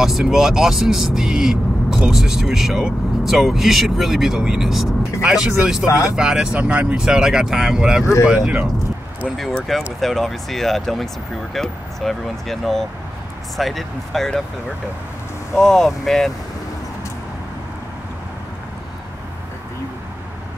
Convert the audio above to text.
Austin. Well, Austin's the closest to his show, so he should really be the leanest. I should really still be the fattest. I'm 9 weeks out. I got time, whatever, but you know. Wouldn't be a workout without obviously doming some pre-workout. So everyone's getting all excited and fired up for the workout. Oh man. Are you?